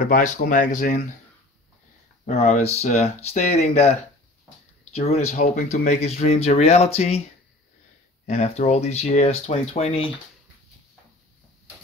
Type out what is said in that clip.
The Bicycle Magazine, where I was stating that Jeroen is hoping to make his dreams a reality. And after all these years, 2020,